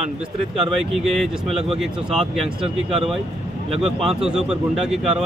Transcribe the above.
विस्तृत कार्रवाई की गई है, जिसमें लगभग 107 गैंगस्टर की कार्रवाई, लगभग 500 से ऊपर गुंडा की कार्रवाई।